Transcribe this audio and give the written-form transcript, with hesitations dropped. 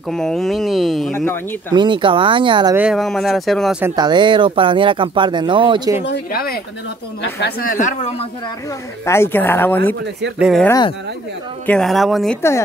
Como un mini Una cabañita. Mini cabaña, a la vez van a mandar a hacer unos sentaderos para venir a acampar de noche. Mira, ve, la casa del árbol vamos a hacer arriba. Ay, quedará bonito. De veras. Quedará bonito.